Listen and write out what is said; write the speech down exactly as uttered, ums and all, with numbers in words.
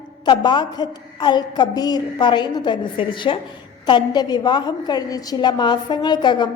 തബാഖത്ത് അൽ കബീർ പറയുന്നതനുസരിച്ച് തന്റെ വിവാഹം കഴിഞ്ഞ് ചില മാസങ്ങൾക്കകം.